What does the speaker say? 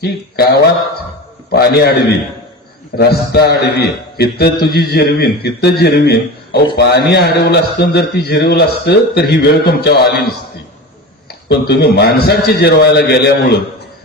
की गावात पाणी आडवी, रस्ता आडवी, तिथं तुझी जिरवीन, तिथं जिरवीन. अहो, पाणी अडवलं असतं, जर ती जिरवलं असतं तर ही वेळ तुमच्यावर आली नसती. पण तुम्ही माणसांची जिरवायला गेल्यामुळं.